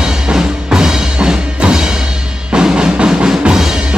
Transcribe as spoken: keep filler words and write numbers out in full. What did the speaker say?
(no speech)